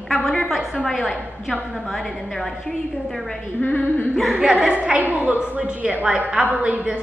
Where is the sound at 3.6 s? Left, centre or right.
Left.